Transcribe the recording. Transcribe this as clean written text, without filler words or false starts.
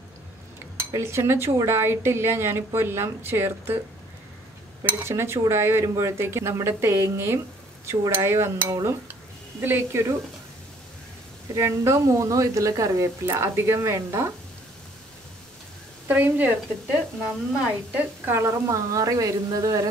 വെളിച്ചെണ്ണ ചൂടായിട്ടില്ല, ഞാനിപ്പോൾ എല്ലാം ചേർത്ത് വെളിച്ചെണ്ണ ചൂടായി വരുമ്പോഴത്തേക്ക് നമ്മുടെ തേങ്ങയും ചൂടായി വന്നോളും. ഇതിലേക്കൊരു രണ്ടോ മൂന്നോ ഇതിൽ കറിവേപ്പില, അധികം വേണ്ട. ഇത്രയും ചേർത്തിട്ട് നന്നായിട്ട് കളർ മാറി വരുന്നത് വരെ.